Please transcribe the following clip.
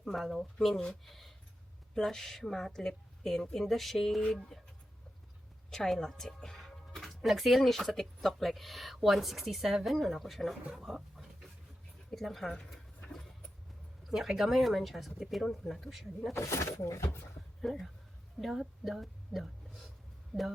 Mallow Mini Plush Matte Lip Tint in the shade Chai Latte. Nag-sale ni siya sa TikTok like 167 na ako siya nakuha. Wait lang ha. Nya kay gamay naman siya, so tipiron ko na to siya. Di na to siya full. Ano ra? Dot, dot, dot. Dot.